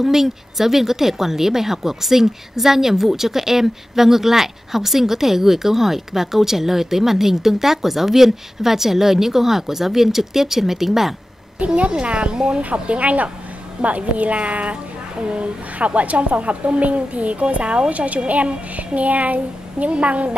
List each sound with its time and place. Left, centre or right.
0.0 s speech: centre
11.6 s a woman's voice: right
12.6 s a woman's voice: right